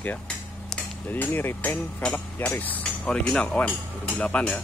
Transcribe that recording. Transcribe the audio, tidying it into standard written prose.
Ya. Jadi ini repaint velg Yaris original OM 2008 ya.